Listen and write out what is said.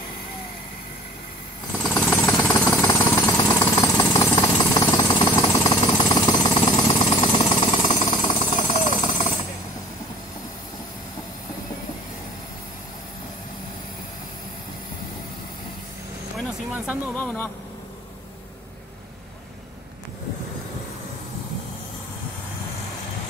Bueno, seguimos avanzando, vámonos.